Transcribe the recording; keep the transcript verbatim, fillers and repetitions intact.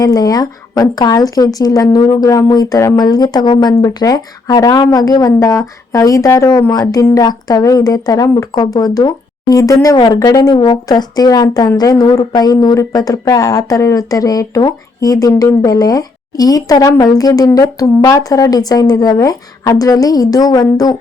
ಮನೆಯಲ್ಲೆಯ ಒಂದು ಕಾಲು K G ಇಲ್ಲ ನೂರು ಗ್ರಾಮು ಈ ಥರ ಮಲ್ಲಿಗೆ ತಗೊಂಬಂದ್ಬಿಟ್ರೆ ಆರಾಮಾಗಿ ಒಂದು ಐದಾರು ಮ ದಿಂಡು ಆಗ್ತವೆ. ಇದೇ ಥರ ಮುಡ್ಕೋಬೋದು. ಇದನ್ನೇ ಹೊರ್ಗಡೆ ನೀವು ಹೋಗಿ ತರ್ತೀರಾ ಅಂತಂದರೆ ನೂರು ರೂಪಾಯಿ, ನೂರಿಪ್ಪತ್ತು ರೂಪಾಯಿ ಆ ಥರ ಇರುತ್ತೆ ರೇಟು ಈ ದಿಂಡಿನ ಬೆಲೆ. ಈ ಥರ ಮಲ್ಲಿಗೆ ದಿಂಡೆ ತುಂಬ ಥರ ಡಿಸೈನ್ ಇದ್ದಾವೆ. ಅದರಲ್ಲಿ ಇದು ಒಂದು.